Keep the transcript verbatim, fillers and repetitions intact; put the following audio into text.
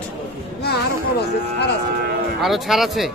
না, আরো কম আছে, ছাড় আছে। আরো ছাড় আছে।